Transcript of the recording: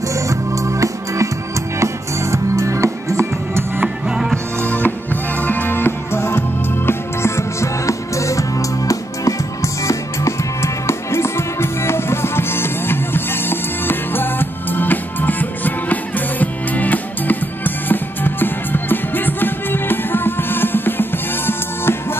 It's gonna be a bright, bright, sunshiny day. It's gonna be a bright, bright, sunshiny day. It's gonna be a bright.